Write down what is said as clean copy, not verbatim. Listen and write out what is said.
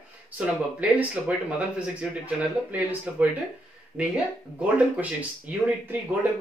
So நம்ம பிளேலிஸ்ட்ல போயிட்டு Madan physics YouTube சேனல்ல பிளேலிஸ்ட்ல போயிட்டு நீங்க golden questions unit 3 golden.